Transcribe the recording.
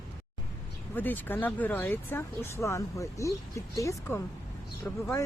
Водичка набирається у шлангу і під тиском пробиває.